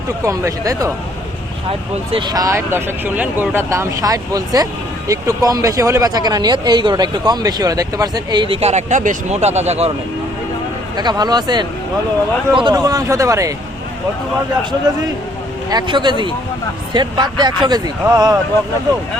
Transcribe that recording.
একটু কম বেশি, তাই তো? 60 বলছে, 60। দর্শক শুনলেন, গরুটার দাম 60 বলছে, একটু কম বেশি হলে বেচা কেনা নিয়ত। এই গরুটা একটু কম বেশি হলে দেখতে পাচ্ছেন। এই দিকে আর একটা বেশ মোটা তাজা করণের। কাকা ভালো আছেন? ভালো ভালো। কতটুকু মাংস হতে পারে? কত মাছ? 100 KG. 100 KG, set বাদ দিয়ে 100 কেজি। হ্যাঁ, বকনা তো।